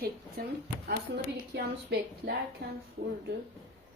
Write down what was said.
Çektim. Aslında bir iki yanlış beklerken full'dü.